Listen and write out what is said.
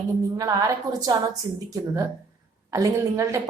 അല്ലെങ്കിൽ നിങ്ങൾ ആരെക്കുറിച്ചാണോ ചിന്തിക്കുന്നത്, അല്ലെങ്കിൽ നിങ്ങളുടെ